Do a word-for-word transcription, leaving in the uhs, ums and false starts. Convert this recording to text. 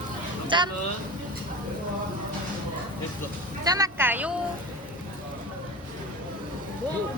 짠! 됐어. 짠할까요?